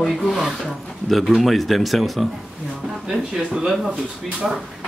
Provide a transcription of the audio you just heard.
We groom ourselves. The groomer is themselves. Huh? Yeah. Then she has to learn how to squeeze up.